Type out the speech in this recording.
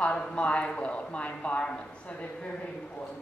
Part of my world, my environment, so they're very important.